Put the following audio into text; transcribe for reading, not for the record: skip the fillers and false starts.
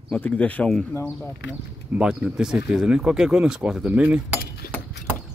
Nós tem que deixar um... Não, bate, né? Bate, né? Tem certeza, né? Qualquer coisa nós corta também, né?